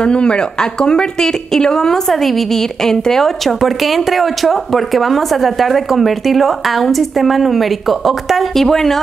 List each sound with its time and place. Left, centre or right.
0.0 s a woman's voice: left; by 9.0 s centre